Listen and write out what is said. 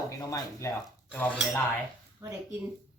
แกงหน่อไม้อีกแล้ว แต่ว่าบ่ได้หลาย พอได้กิน